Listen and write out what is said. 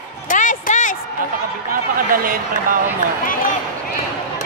Nice, nice! Napakadali ang trabaho mo.